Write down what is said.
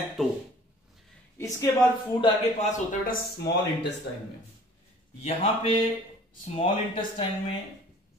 तो इसके बाद फूड आगे पास होता है बेटा स्मॉल इंटेस्टाइन में। यहां पे स्मॉल इंटेस्टाइन में।